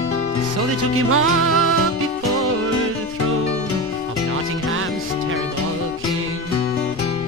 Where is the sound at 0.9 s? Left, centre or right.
Right.